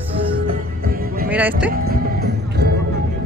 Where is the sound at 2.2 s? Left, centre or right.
Right.